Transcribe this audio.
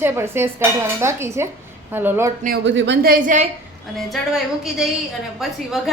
છે, પણ શેષ કાઢવાનું બાકી છે. હાલો, લોટ ને એવું બધું બંધાઈ જાય અને ચડવાઈ મૂકી દઈ અને પછી વઘાર.